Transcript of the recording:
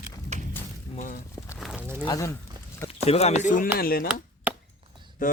मग अजून हे बघा, आम्ही सूम नाही आणले ना.